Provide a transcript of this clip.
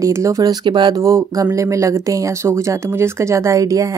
खरीद लो, फिर उसके बाद वो गमले में लगते हैं या सूख जाते हैं। मुझे इसका ज़्यादा आइडिया है।